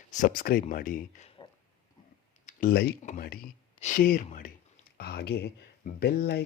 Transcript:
Subscribe ಮಾಡಿ, like ಮಾಡಿ, share ಮಾಡಿ, ಹಾಗೆ ಬೆಲ್.